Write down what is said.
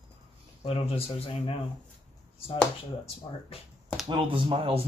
Little does Jose know. It's not actually that smart. Little does Miles